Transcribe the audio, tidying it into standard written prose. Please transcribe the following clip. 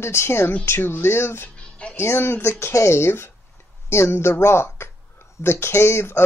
Him to live in the cave in the rock, the cave.